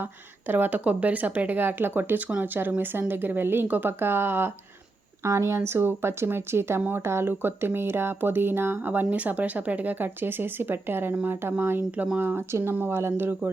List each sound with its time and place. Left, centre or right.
0.0 s a woman's voice: right
5.2 s a woman's voice: right